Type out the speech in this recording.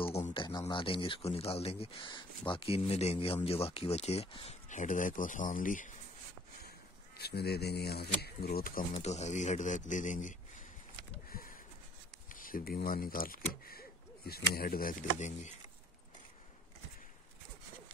को हम टहना बना देंगे, इसको निकाल देंगे। बाकी इनमें देंगे हम जो बाकी बचे हेड बैक बस ओनली इसमें दे देंगे। यहाँ से ग्रोथ कम है तो heavy head back दे देंगे, इससे बीमा निकाल के इसमें हेड बैक दे देंगे।